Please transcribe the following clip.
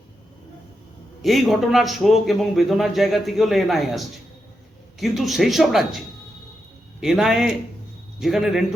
এই ঘটনার শোক এবং বেদনার জায়গা থেকে হলে এনআইএ আসছে, কিন্তু সেই সব রাজ্যে এনআইএ যেখানে রেন্টু।